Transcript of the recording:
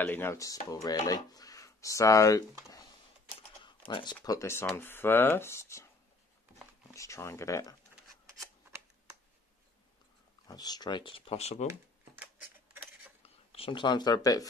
Barely noticeable really. So let's put this on first. Let's try and get it as straight as possible. Sometimes they're a bit